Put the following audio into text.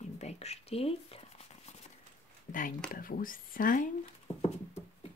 Im Weg steht, dein Bewusstsein.